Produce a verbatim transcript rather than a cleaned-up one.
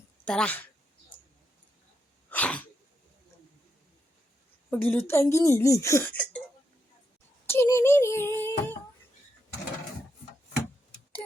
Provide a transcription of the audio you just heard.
Tara! Magluluto tayong giniling.